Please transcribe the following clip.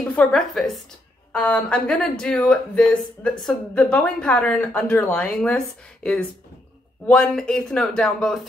Before breakfast, I'm gonna do this. So the bowing pattern underlying this is 1/8 note down bow,